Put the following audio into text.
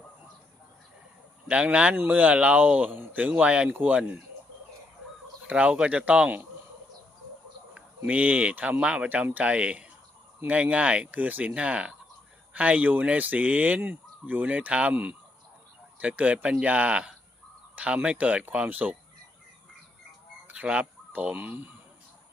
ดังนั้นเมื่อเราถึงวัยอันควร เราก็จะต้อง มีธรรมะประจำใจ ง่ายๆ คือศีลห้า ให้อยู่ในศีลอยู่ในธรรม จะเกิดปัญญา ทำให้เกิดความสุข ครับผม